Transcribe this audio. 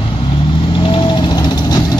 (no speech)